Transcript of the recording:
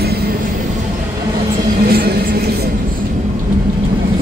(no speech)